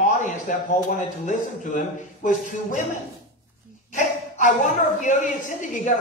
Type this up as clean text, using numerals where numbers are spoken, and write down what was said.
Audience that Paul wanted to listen to him was two women. Okay, I wonder if Euodia and Syntyche got